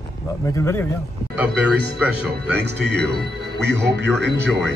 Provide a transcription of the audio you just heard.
Making a video, yeah. A very special thanks to you. We hope you're enjoying.